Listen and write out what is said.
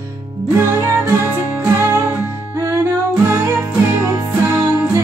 Know you're about to cry. I know all your favorite songs.